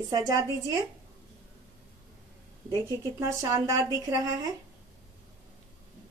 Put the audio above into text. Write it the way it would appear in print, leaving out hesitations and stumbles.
सजा दीजिए। देखिए कितना शानदार दिख रहा है।